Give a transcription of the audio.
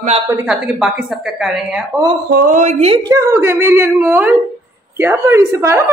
मैं आपको दिखाती हूँ कि बाकी सब क्या कर रहे हैं। ओहो, ये क्या हो गया मेरी अनमोल, क्या पढ़ी सिपारा?